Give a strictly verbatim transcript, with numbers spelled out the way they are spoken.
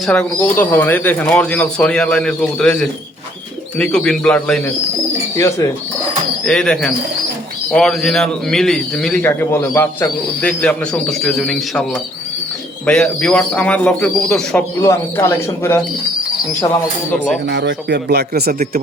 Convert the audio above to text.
ছাড়া কোনো কবুতর হবে না। এই দেখেন অরিজিনাল সোনিয়া লাইনের কবুতর, এই যে নিকোপিন ব্লাড লাইনের, ঠিক আছে। এই দেখেন অরিজিনাল মিলি, যে মিলি কাকে বলে, বাচ্চা দেখলে আপনি সন্তুষ্ট হয়ে যাবেন ইনশাল্লাহ। ভাইয়া ভিউয়ার্স, আমার লফটের কবুতর সবগুলো আমি কালেকশন করে ইনশাল্লাহ আমার কবুতর লফট। এখানে আরো এক pair black racer দেখতে।